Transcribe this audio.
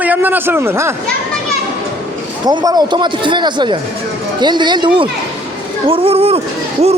Yandan asılınır ha. Pompalı otomatik tüfek asılacak. Geldi geldi, vur. Vur vur vur. Vur.